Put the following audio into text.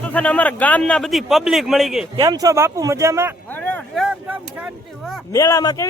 તો છે ને અમારા ગામના બધી પબ્લિક મળી ગઈ. કેમ છો બાપુ, મજામાં? અરે, એકદમ શાંતિ હો. મેળામાં કેવી?